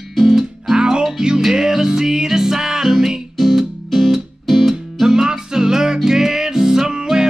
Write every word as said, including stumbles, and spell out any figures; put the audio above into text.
I hope you never see the side of me. The monster lurking somewhere.